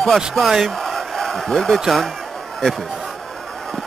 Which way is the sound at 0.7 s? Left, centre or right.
Centre.